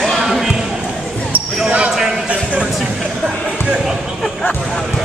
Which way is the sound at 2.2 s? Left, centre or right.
Right.